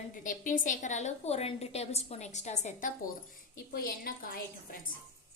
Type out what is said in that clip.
எப்பயும் சேர்க்குற அளவுக்கு ஒரு 2 table spoon extra சேர்த்தா போதும். இப்போ எண்ணெய் காயட்டும் ஃப்ரெண்ட்ஸ்.